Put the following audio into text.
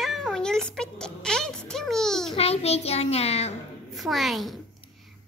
No, you spit the ants to me. It's my video now. Fine.